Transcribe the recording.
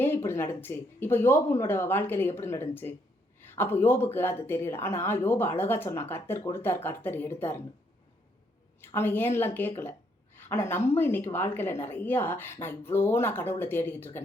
ஏன் இப்படி நடந்துச்சு? இப்போ யோபுனோட வாழ்க்கையில் எப்படி நடந்துச்சு? அப்போ யோபுக்கு அது தெரியல. ஆனால் யோபு அழகாக சொன்னான், கர்த்தர் கொடுத்தார், கர்த்தர் எடுத்தாருன்னு. அவன் ஏன்லாம் கேட்கல. ஆனால் நம்ம இன்னைக்கு வாழ்க்கையில் நிறையா நான் இவ்வளோ நான் கடவுளை தேடிக்கிட்டு இருக்கேன்.